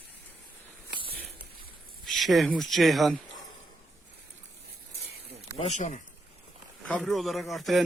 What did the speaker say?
Şeyhmus Ceyhan. Başkanım. Kabri olarak artık. Ben.